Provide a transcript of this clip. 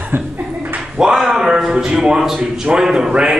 Why on earth would you want to join the ranks?